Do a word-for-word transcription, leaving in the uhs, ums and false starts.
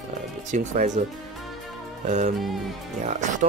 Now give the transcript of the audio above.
äh, beziehungsweise ähm, ja,